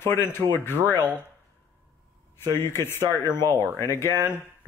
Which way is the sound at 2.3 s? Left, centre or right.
Left.